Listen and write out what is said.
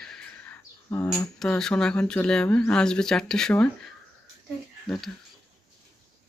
তো সোনা এখন চলে যাবে, আসবে 4টের সময়।